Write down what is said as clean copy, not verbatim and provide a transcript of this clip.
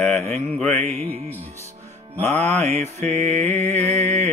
And grace my fears.